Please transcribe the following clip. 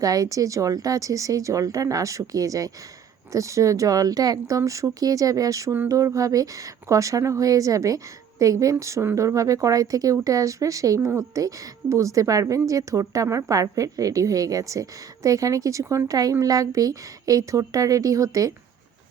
গায়ে যে জলটা আছে সেই জলটা না শুকিয়ে যায়। তো জলটা একদম শুকিয়ে যাবে আর সুন্দরভাবে কষানো হয়ে যাবে। দেখবেন সুন্দরভাবে কড়াই থেকে উঠে আসবে, সেই মুহূর্তেই বুঝতে পারবেন যে থোরটা আমার পারফেক্ট রেডি হয়ে গেছে। তো এখানে কিছুক্ষণ টাইম লাগবেই এই থোরটা রেডি হতে।